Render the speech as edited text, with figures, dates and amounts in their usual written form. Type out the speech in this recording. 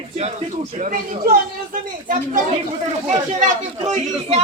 Ви нічого не розумієте, абсолютно. Ви живете в другій.